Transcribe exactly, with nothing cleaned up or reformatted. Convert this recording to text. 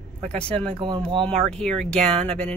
Like I said, I'm gonna go in Walmart here again. I've been in